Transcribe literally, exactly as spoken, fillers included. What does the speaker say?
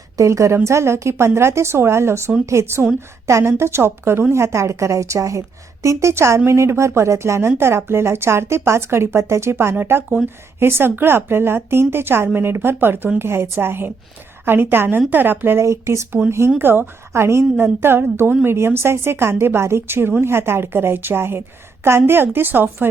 तेल गरम झालं की पंधरा ते सोळा लसूण ठेचून त्यानंतर चॉप करून ह्यात ॲड करायचे आहेत. तीन ते चार मिनिटभर परतल्यानंतर आपल्याला चार ते पाच कढीपत्त्याची पानं टाकून हे सगळं आपल्याला तीन ते चार मिनिटभर परतून घ्यायचं आहे. आणि त्यानंतर आपल्याला एक टीस्पून हिंग आणि नंतर दोन मीडियम साईजचे कांदे बारीक चिरून ह्यात ॲड करायचे आहेत. कांदे अगदी सॉफ्ट.